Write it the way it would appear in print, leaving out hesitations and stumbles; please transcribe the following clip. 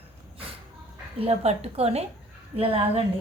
ఇలా పట్టుకొని ఇలా లాగండి.